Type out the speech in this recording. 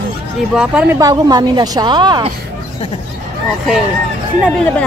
Diba? Parang may bagong mami na siya. Okay. Sinabi na ba?